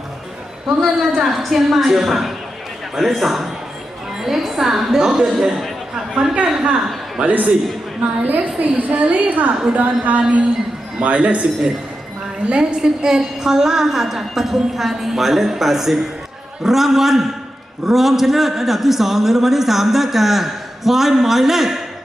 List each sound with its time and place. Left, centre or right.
0.8 s a woman's voice: centre
6.2 s a woman's voice: right
7.2 s a woman's voice: right
12.5 s a man's voice: right; by 21.8 s centre